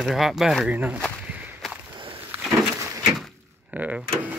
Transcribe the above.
Another hot battery or not. Uh-oh.